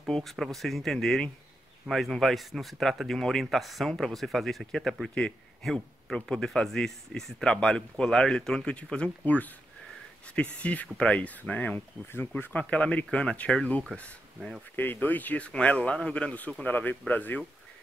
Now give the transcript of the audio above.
Poucos para vocês entenderem, mas não se trata de uma orientação para você fazer isso aqui, até porque para eu poder fazer esse trabalho com colar eletrônico eu tive que fazer um curso específico para isso, né? Eu fiz um curso com aquela americana, Cherry Lucas, né? Eu fiquei 2 dias com ela lá no Rio Grande do Sul quando ela veio para o Brasil.